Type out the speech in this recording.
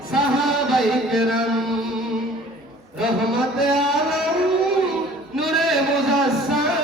সাহাবাই কেরাম, রহমতে আলম নূরে মুজাসসাম।